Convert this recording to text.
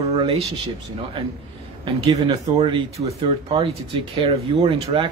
Relationships, and giving authority to a third party to take care of your interaction.